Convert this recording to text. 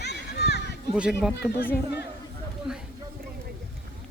Боже, як бабка базарна.